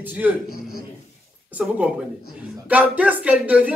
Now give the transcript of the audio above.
Dieu. Ça vous comprenez? Quand est-ce qu'elle devient